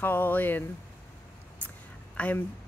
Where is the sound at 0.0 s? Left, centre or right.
Left.